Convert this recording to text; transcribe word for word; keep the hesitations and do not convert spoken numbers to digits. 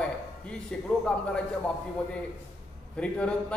आहे ही शेकडो कामगारांच्या बाबतीमध्ये खरी ठरत नाही.